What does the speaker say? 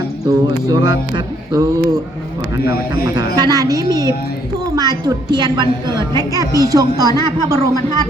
ตุสุรักขันตุขอหันหน้ามาธรรมทาน ขณะนี้มีผู้มาจุดเทียนวันเกิด และแก้ปีชงต่อหน้าพระบรมธาตุ